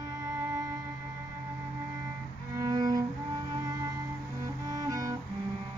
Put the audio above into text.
(no speech)